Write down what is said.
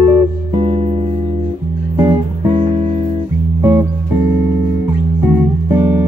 (no speech)